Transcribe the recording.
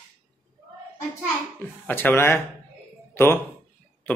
अच्छा है। अच्छा बनाया तो।